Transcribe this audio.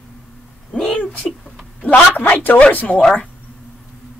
Need to lock my doors more.